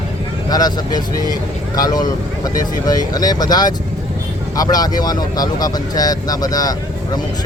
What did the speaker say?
ધારાસભ્ય શ્રી કાલોલ ફતેહસિંહભાઈ અને બધા જ આપણા આગેવાનો, તાલુકા પંચાયતના બધા પ્રમુખ.